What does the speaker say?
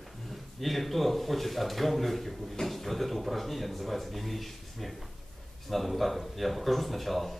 Или кто хочет объем легких увеличить. Вот это упражнение называется гомерический смех. То есть надо вот так вот. Я покажу сначала.